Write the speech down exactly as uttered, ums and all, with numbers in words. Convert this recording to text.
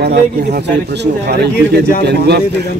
आपके यहाँ से प्रश्न उठा रही थी कि जो तेंदुआ।